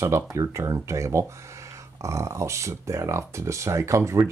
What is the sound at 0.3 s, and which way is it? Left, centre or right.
Speech, right.